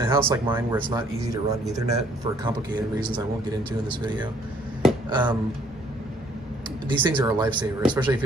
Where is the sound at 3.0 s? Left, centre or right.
Centre.